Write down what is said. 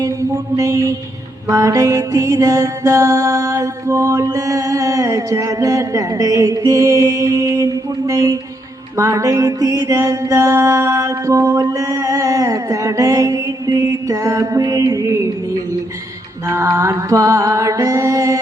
முன்னை மடை திறந்தால் போல சரணடைந்தேன் முன்னை மடை திறந்தால் போல தடையின்றி தமிழினில் நான் பாட.